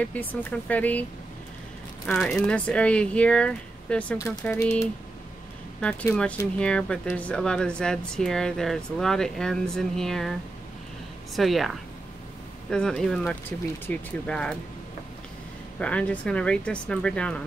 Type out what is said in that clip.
Be some confetti. In this area here, there's some confetti. Not too much in here, but there's a lot of Z's here. There's a lot of N's in here. So yeah, doesn't even look to be too bad. But I'm just going to write this number down on